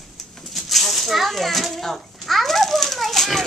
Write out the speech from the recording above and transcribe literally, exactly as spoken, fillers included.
That's right here. Oh. I love my.